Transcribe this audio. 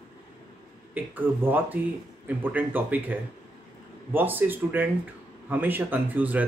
एक बहुत ही important topic है। बहुत से स्टूडेंट हमेशा कंफ्यूज रहते।